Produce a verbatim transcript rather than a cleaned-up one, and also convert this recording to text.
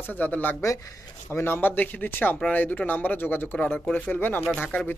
আছে, যাদের লাগবে আমি নাম্বার দেখিয়ে দিচ্ছি, আপনারা এই দুটো নাম্বারে যোগাযোগ করে অর্ডার করে ফেলবেন। আমরা ঢাকার ভিতরে।